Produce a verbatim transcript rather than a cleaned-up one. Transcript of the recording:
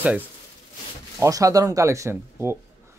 Size, অসাধারণ collection. ও।